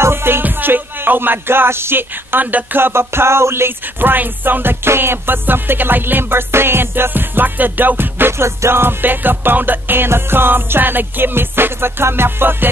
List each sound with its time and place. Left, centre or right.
0.0 s music: right
0.4 s speech: right
2.4 s speech: right
2.8 s music: right
4.0 s music: right
9.0 s music: right